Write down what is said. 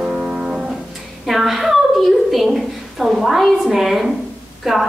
Now, how do you think the wise man got